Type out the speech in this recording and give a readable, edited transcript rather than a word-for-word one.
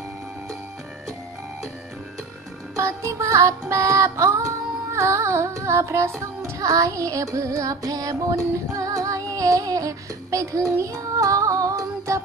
ปฏิบัติแบบองค์ พระทรงชัยเพื่อแผ่บุญให้ไปถึงโยมจะ